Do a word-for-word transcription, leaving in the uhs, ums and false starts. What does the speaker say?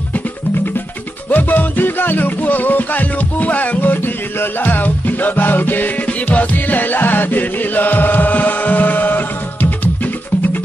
Gbogbo ohun tí kálukú o kálukú wà ń ó di lọ́la o. Lọ́ba òkè ti fọ́ sílẹ̀ látẹ̀mí lọ.